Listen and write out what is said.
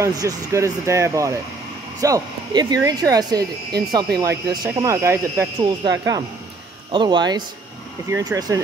Runs just as good as the day I bought it. So, if you're interested in something like this, check them out, guys, at becktools.com. Otherwise, if you're interested in